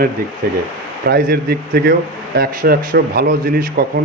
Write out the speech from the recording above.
দিক থেকে, প্রাইজের দিক থেকেও 100 100 ভালো জিনিস কখনো।